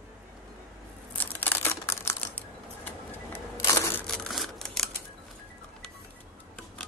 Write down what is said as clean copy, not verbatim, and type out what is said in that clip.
(no speech)